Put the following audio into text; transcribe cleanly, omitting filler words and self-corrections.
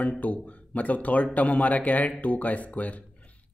2, मतलब third term हमारा क्या है 2 का स्क्वायर।